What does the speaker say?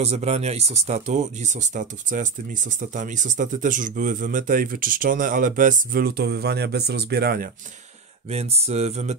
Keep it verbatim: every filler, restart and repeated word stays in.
Rozebrania isostatu, isostatów, co ja z tymi isostatami? Isostaty też już były wymyte i wyczyszczone, ale bez wylutowywania, bez rozbierania. Więc wymyte.